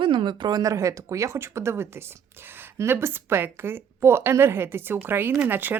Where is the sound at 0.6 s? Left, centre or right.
Right.